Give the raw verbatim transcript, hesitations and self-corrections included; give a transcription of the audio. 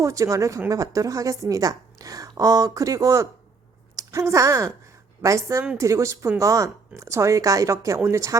오징어를 경매 받도록 하겠습니다. 어, 그리고 항상 말씀드리고 싶은 건 저희가 이렇게 오늘 잠